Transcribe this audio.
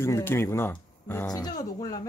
느낌이구나. 근데 치즈가 녹으려면.